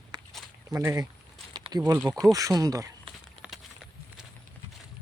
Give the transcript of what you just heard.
মানে কি বলবো, খুব সুন্দর।